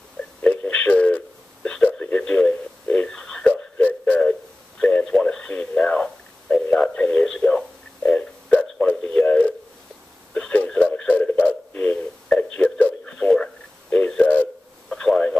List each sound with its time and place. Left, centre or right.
0.2 s a sound: centre
6.5 s telephone: centre
10.3 s radio: centre
12.4 s a sound: centre
13.3 s radio: centre
14.9 s radio: centre